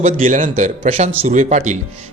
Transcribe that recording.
गेल्यानंतर प्रशांत सुर्वे पाटील.